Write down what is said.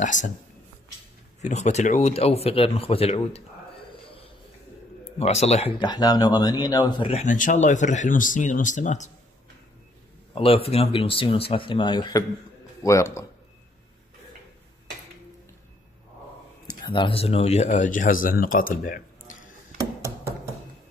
أحسن، في نخبة العود أو في غير نخبة العود. وعسى الله يحقق أحلامنا وأمانينا ويفرحنا إن شاء الله ويفرح المسلمين والمسلمات. الله يوفقنا ويوفق المسلمين والمسلمات لما يحب ويرضى. هذا على أساس أنه جهاز نقاط البيع.